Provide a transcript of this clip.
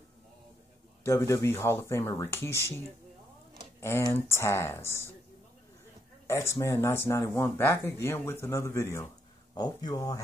WWE Hall of Famer Rikishi, and Taz. X-Man 1991 back again with another video. I hope you all